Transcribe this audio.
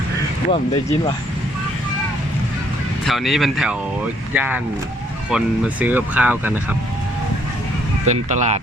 ว่าผมได้ยินว่ะ แถวนี้เป็นแถวย่านคนมาซื้อกับข้าวกันนะครับ เป็นตลาด